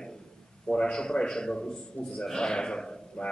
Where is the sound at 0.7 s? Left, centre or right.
Left.